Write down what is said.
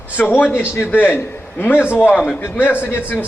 Сьогоднішній день ми з вами піднесені цим.